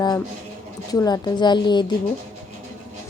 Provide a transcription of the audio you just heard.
চুলাটা জ্বালিয়ে দিব।